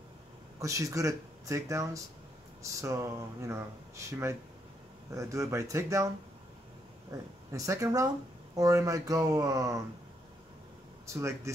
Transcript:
Because she's good at takedowns, so you know she might do it by takedown in second round, or it might go to like.